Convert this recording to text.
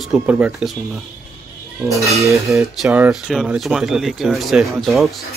उसके ऊपर बैठ के सोना। और ये है चार हमारे छोटे छोटे क्यूट से डॉग्स।